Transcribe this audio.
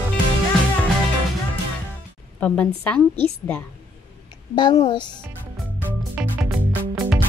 Pambansang isda. Bangus.